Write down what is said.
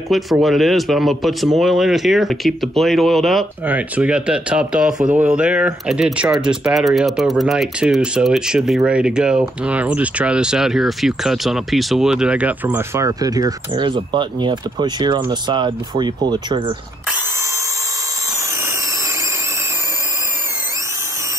For what it is, but I'm gonna put some oil in it here to keep the blade oiled up. All right, so we got that topped off with oil there. I did charge this battery up overnight too, so it should be ready to go. All right, we'll just try this out here. A few cuts on a piece of wood that I got from my fire pit here. There is a button you have to push here on the side before you pull the trigger.